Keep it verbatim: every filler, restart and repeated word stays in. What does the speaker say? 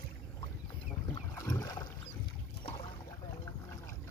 Una bella sulla mano.